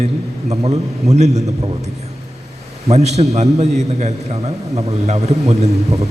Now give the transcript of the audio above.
നമ്മൾ മുന്നിൽ നിന്ന് പ്രവർത്തിക്കുക. മനുഷ്യൻ നന്മ ചെയ്യുന്ന കാര്യത്തിലാണ് നമ്മളെല്ലാവരും മുന്നിൽ നിന്ന് പ്രവർത്തിക്കുക.